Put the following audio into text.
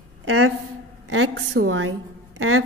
F X Y F.